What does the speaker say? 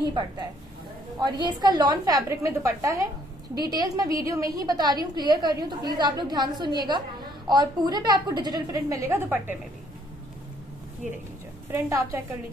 ही पड़ता है। और ये इसका लॉन फैब्रिक में दुपट्टा है। डिटेल्स मैं वीडियो में ही बता रही हूँ, क्लियर कर रही हूँ, तो प्लीज आप लोग ध्यान से सुनिएगा। और पूरे पे आपको डिजिटल प्रिंट मिलेगा, दुपट्टे में भी। ये देख लीजिए, प्रिंट आप चेक कर लीजिए।